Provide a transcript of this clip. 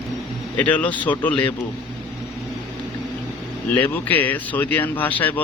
এটা হলো ছোট লেবু। লেবুকে সৌদিয়ান ভাষায়।